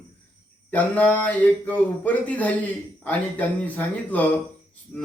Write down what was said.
त्यांना एक उपरती झाली आणि त्यांनी सांगितलं.